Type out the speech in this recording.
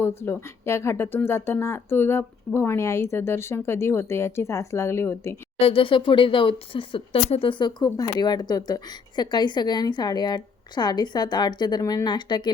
पोहोचलो. या घाटातून जाताना तुळजा भवानी आईचं दर्शन कधी होतं याची आस लागली होती. तर जसं पुढे जाऊ तसं तसं खूप भारी वाटत होतं. सकाळी सगळ्यांनी 8:30, 7:30, 8च्या दरम्यान नाश्ता केला.